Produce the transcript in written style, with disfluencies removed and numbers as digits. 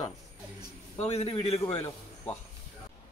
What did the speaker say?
അപ്പോൾ ഇതിന്റെ വീഡിയോയിലേക്ക് പോയാലോ? വാ.